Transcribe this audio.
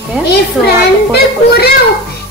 என் friend கூட.